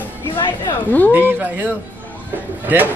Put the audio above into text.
You like them? Ooh. These right here, definitely.